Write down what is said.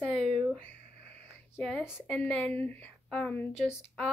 So yes, and then just